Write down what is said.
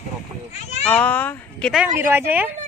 Oh, kita yang biru aja ya.